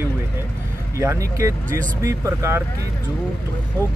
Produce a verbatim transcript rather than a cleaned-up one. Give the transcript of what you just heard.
हुए हैं, यानी कि जिस भी प्रकार की जरूरत होगी।